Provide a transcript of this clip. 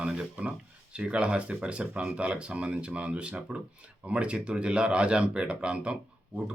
మనం చెప్పుకున్నాం. శ్రీకాళహస్తి పరిసర ప్రాంతాలకు సంబంధించి మనం చూసినప్పుడు ఉమ్మడి చిత్తూరు జిల్లా రాజాంపేట ప్రాంతం,